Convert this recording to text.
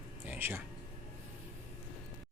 Ayan siya.